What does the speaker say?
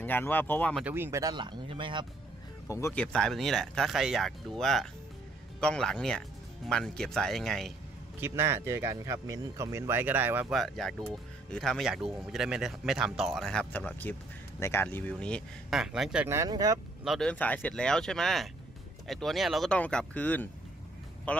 กันว่าเพราะว่ามันจะวิ่งไปด้านหลังใช่ไหมครับ ผมก็เก็บสายแบบนี้แหละ ถ้าใครอยากดูว่า กล้องหลังเนี่ยมันเก็บสายยังไง คลิปหน้าเจอกันครับเม้นคอมเมนต์ไว้ก็ได้ว่าอยากดู หรือถ้าไม่อยากดูผมจะได้ไม่ทำต่อนะครับสำหรับคลิปในการรีวิวนี้อ่ะหลังจากนั้นครับเราเดินสายเสร็จแล้วใช่ไหม ไอตัวเนี้ยเราก็ต้องกลับคืน พอเรา